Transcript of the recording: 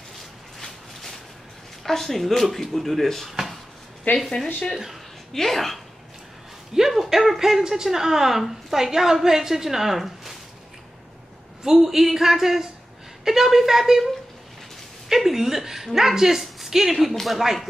I seen little people do this. They finish it? Yeah. You ever paid attention to like you all ever paid attention to food eating contests? It don't be fat people. It be not just skinny people, but